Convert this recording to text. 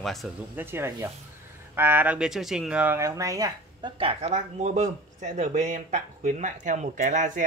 Và sử dụng rất chi là nhiều. Và đặc biệt chương trình ngày hôm nay nhá, tất cả các bác mua bơm sẽ được bên em tặng khuyến mại theo một cái laser.